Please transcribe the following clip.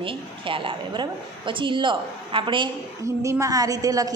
ખ્યાલ આવે, બરાબર? પછી લ આપણે હિન્દીમાં આ રીતે લખીએ.